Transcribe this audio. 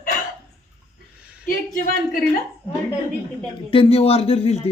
केकची मानकरी ना? ऑर्डर दिली त्यांनी. त्यांनी ऑर्डर दिली.